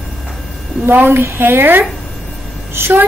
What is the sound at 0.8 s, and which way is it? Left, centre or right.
Speech, right.